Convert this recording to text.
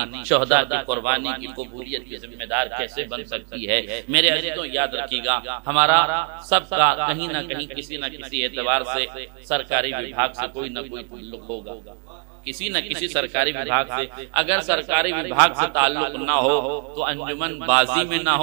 शुहदा की कुर्बानी की कबूलियत की जिम्मेदार कैसे बन सकती है? मेरे अज़ीज़ों, याद रखिएगा, हमारा सबका कहीं ना कहीं किसी न किसी एतबार से सरकारी विभाग से कोई ना कोई ताल्लुक होगा, किसी न किसी सरकारी विभाग से। अगर सरकारी विभाग से ताल्लुक ना हो तो अंजुमन बाजी में ना हो।